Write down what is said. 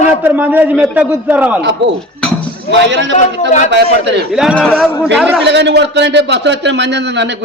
మంది మెత్త గుద్దుతారు వాళ్ళు. అబ్బో, మా అయ్యరంగా కొడుకు ఇట్లా కూడా భయపడతలేడు. ఇలా పెళ్లి పిల్లగాని కొడతానంటే బస్సులు వచ్చిన మంది అందరూ నన్ను.